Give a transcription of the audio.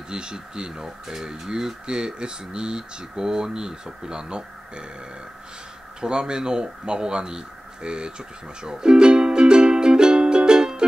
GCT の、UKS2152 ソプラノ、トラメのマホガニ、ちょっと弾きましょう。